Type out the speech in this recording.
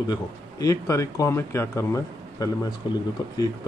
तो देखो 1 तारीख को हमें क्या करना है, पहले मैं इसको लिख देता हूँ। 1।